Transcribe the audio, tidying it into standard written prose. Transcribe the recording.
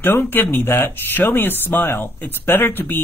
Don't give me that. Show me a smile. It's better to be